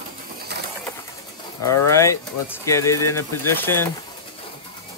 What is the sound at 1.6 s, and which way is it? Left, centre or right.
Speech, left.